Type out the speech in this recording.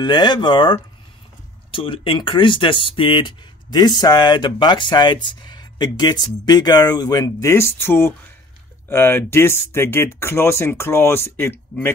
Lever to increase the speed. This side, the back side, it gets bigger. When these two discs, they get close and close, it makes